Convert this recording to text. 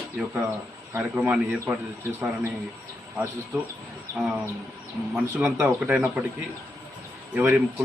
ఈ యొక్క కార్యక్రమాన్ని ఏర్పాటు చేస్తారని ఆశిస్తూ, మనుషులంతా ఒకటైనప్పటికీ ఎవరి